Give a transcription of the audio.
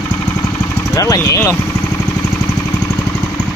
Rất là nhuyễn luôn.